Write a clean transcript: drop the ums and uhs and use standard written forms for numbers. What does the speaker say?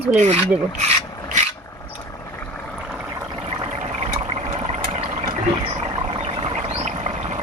ঝোলের মধ্যে দেবো।